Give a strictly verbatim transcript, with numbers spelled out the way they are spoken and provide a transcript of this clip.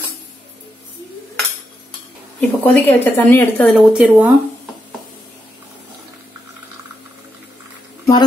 இப்போ கொதிக்க வச்ச தண்ணி எடுத்து அதில் ஊற்றிடுவோம்.